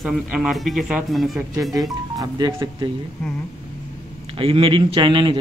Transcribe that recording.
सब MRP के साथ मैन्युफैक्चर डेट आप देख सकते हैं। ये मेड इन चाइना नहीं।